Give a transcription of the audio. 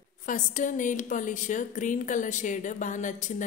First nail polish green colour shade బాగా నచ్చింది.